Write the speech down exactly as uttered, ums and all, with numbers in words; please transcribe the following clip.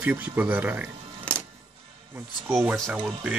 Few people that I went to school with that were big.